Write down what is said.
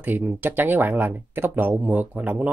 Thì mình chắc chắn với các bạn là cái tốc độ mượt hoạt động của nó.